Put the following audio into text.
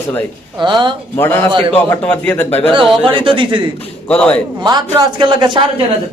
ভাই। হ্যাঁ। মডার্ন আজকে একটু অফার টফার দিয়ে দেন ভাই। অফারই তো দিচ্ছি। কত ভাই? মাত্র আজকে লাগে 4,500।